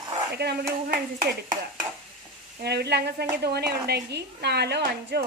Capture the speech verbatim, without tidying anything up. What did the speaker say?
ഇതൊക്കെ നമ്മുടെ ഊഹം അനുസരിച്ച് എടുക്കുക. നിങ്ങളുടെ വീട്ടിൽ അംഗസംഖ്യ തോനെയുണ്ടെങ്കിൽ നാലോ അഞ്ചോ.